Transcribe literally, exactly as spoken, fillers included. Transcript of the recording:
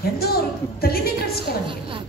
ಎಂದೂ ಅವರು ತಲೆನೇ ಕೆಡಿಸ್ಕೊಳಂಗಿಲ್ಲ.